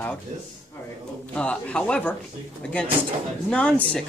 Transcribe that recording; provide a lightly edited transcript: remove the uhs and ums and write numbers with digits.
However, against non-6